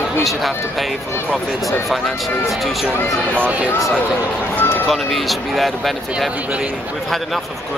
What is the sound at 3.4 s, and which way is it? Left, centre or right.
Speech, right.